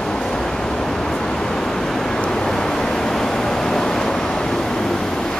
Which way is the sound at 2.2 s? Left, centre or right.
Centre.